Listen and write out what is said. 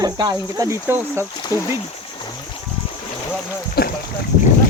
Magkain kita dito sa tubig.